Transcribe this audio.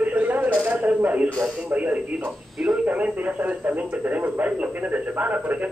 Especialidad de la casa es marisco, aquí en Bahía de Kino. Y lógicamente ya sabes también que tenemos bailes los fines de semana, por ejemplo.